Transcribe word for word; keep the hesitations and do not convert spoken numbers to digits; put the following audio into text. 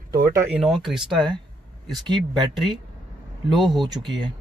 Toyota Innova Crysta है, इसकी battery low हो चुकी है।